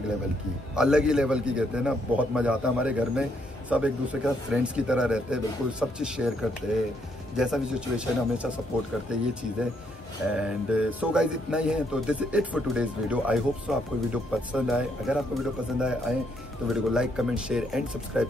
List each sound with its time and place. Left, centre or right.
0.7 s a man's voice: centre